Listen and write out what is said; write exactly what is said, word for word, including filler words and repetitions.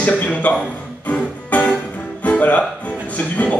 Depuis longtemps. Voilà, c'est du mime.